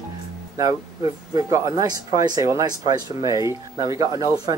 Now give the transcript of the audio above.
Now, we've got a nice surprise here, well, nice surprise for me. Now, we've got an old friend.